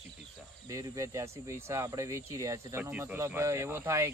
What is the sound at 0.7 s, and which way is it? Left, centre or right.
Speech, centre.